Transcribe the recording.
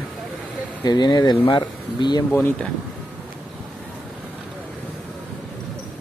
Que viene del mar, bien bonita.